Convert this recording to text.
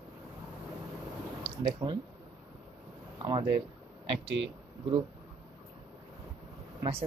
দেখুন, আমাদের একটি গ্রুপ মেসেজ।